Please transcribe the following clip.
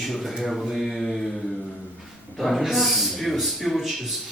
ОТГ, вони Так, вони.